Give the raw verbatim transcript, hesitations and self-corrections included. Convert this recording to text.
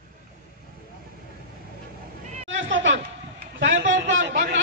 Saya topang, saya topang, Bang.